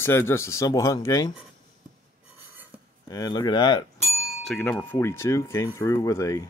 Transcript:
Said just a symbol hunting game. And look at that. Ticket number 42 came through with a